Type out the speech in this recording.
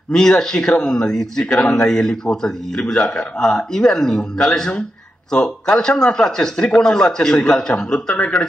మీద శిఖరం ఉన్నది, త్రికోణంగా వెళ్ళిపోతుంది, త్రిభుజాకారం. ఇవన్నీ ఉన్నాయి. కలశం. సో కలశం దాంట్లో వచ్చేస్తుంది, త్రికోణంలో వచ్చేస్తుంది కలశం. వృత్తం ఎక్కడ?